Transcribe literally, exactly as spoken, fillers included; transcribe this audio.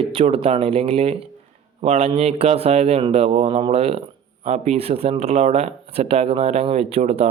വെച്ച് കൊടുത്താണ്, ഇല്ലെങ്കിൽ വളഞ്ഞ് നിൽക്കാൻ സാധ്യതയുണ്ട്. അപ്പോൾ നമ്മൾ ആ പീസ് സെൻറ്ററിൽ അവിടെ സെറ്റാക്കുന്നവരങ്ങ് വെച്ച് കൊടുത്താണ്.